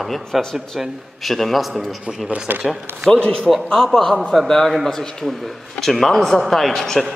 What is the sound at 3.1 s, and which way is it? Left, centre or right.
A man's voice, centre.